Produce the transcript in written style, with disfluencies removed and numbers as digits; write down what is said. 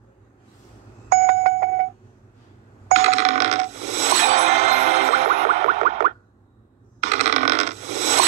(no speech)